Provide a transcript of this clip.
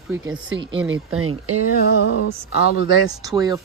If we can see anything else. All of that's 12.